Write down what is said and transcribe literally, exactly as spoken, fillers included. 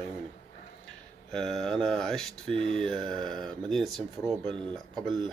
عيوني. آه، أنا عشت في آه، مدينة سيمفروبل قبل.